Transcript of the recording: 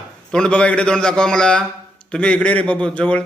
तोंड बघा इकडे, तोंड दाखवा मला. तुम्ही इकडे रे बाबू जवळ.